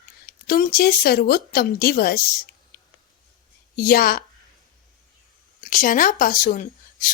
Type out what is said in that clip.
तुमचे सर्वोत्तम दिवस या क्षणापासून.